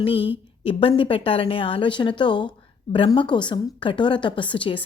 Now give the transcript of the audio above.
ఇబ్బంది పెట్టాలనే ఆలోచనతో బ్రహ్మ కోసం కఠోర తపస్సు చేశారు.